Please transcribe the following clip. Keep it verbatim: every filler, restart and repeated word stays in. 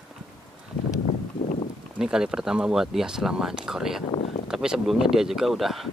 Ini kali pertama buat dia selama di Korea. Tapi sebelumnya dia juga udah.